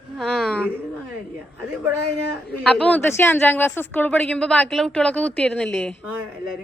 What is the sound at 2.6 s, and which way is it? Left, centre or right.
A woman's voice, centre.